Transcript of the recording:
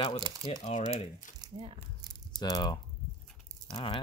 Out with a hit already. Yeah. So, all right.